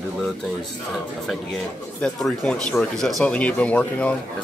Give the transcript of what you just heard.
Do little things to affect the game. That three-point stroke, is that something you've been working on?